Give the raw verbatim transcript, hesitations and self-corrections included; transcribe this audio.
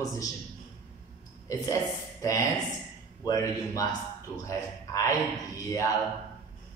Position. It's a stance where you must to have ideal.